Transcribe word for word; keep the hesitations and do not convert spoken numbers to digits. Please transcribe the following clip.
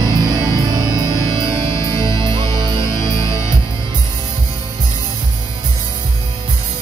(no speech)